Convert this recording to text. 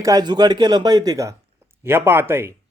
काय जुगाड केलं माहिती का? ह्या पाहताय.